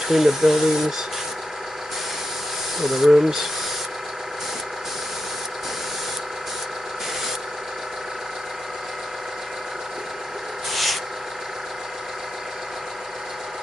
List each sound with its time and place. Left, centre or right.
0.1 s speech: centre
2.8 s speech: centre
3.1 s speech: centre
10.7 s a sound: centre